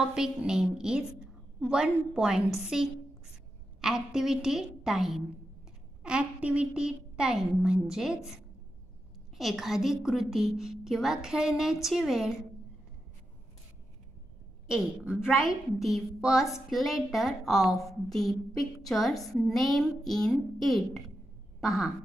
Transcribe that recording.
Topic name is 1.6 Activity time. Activity time म्हणजेच एखादी कृती किंवा खेळण्याची वेळ. A. Write the first letter of the picture's name in it. पहा.